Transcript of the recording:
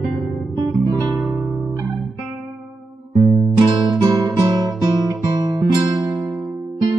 (no speech)